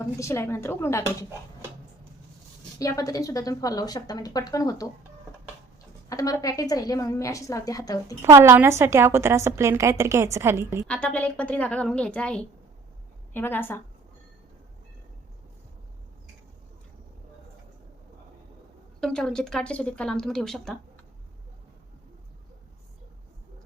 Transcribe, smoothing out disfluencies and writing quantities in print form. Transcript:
ती शिलाई नंतर उकलून टाकायची. या पद्धतीने सुद्धा तुम्ही फॉल लावू शकता, म्हणजे पटकन होतो. आता मला प्रॅक्टिस झालेली आहे म्हणून मी अशीच लावते हातावरती. फॉल लावण्यासाठी अगोदर असं प्लेन काहीतरी घ्यायचं खाली. आता आपल्याला एक पत्री धागा घालून घ्यायचा आहे. हे बघा असा. तुमच्याकडून जितका ॲडजस्ट होईल तितका लांब तुम्ही ठेवू शकता.